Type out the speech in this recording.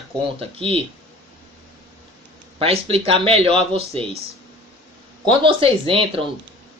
Conta aqui para explicar melhor a vocês. Quando vocês entram